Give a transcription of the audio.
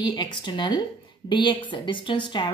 External, dx distance travel.